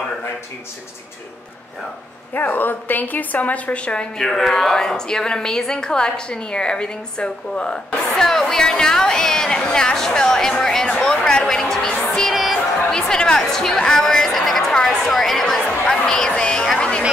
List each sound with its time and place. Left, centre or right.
2.3 s a woman's voice: left; by 17.0 s centre